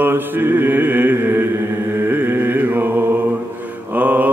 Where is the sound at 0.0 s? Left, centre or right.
Right.